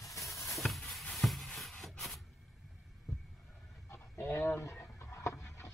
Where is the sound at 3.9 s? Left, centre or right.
Left.